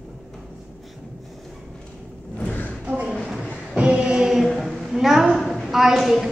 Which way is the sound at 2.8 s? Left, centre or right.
Right.